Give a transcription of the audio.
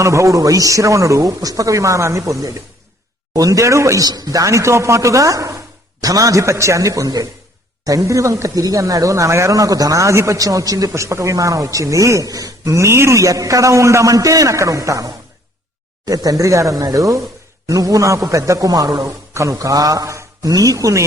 మహానుభావుడు వైశ్రవణుడు పుష్పక విమానాన్ని పొందాడు. దానితో పాటుగా ధనాధిపత్యాన్ని పొందాడు. తండ్రి వంక తిరిగి అన్నాడు, నాన్నగారు నాకు ధనాధిపత్యం వచ్చింది, పుష్పక విమానం వచ్చింది, మీరు ఎక్కడ ఉండమంటే నేను అక్కడ ఉంటాను. అంటే తండ్రి గారు అన్నాడు, నువ్వు నాకు పెద్ద కుమారుడు కనుక నీకు